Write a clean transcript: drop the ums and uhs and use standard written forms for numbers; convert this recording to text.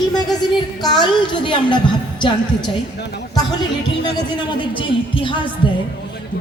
ম্যাগাজিনের কাল যদি আমরা জানতে চাই, তাহলে লিটল ম্যাগাজিন আমাদের যে ইতিহাস দেয়।